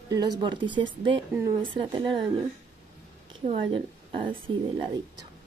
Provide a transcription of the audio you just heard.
Los vórtices de nuestra telaraña que vayan así de ladito.